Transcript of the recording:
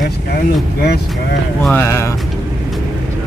Guys, kae lho guys, kae. Wah.